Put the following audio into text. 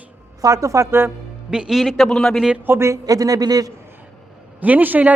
Farklı farklı bir iyilikte bulunabilir, hobi edinebilir, yeni şeyler.